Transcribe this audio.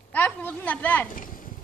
That wasn't that bad.